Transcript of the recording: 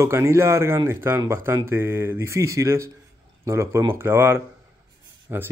Tocan y largan, están bastante difíciles, no los podemos clavar. Así.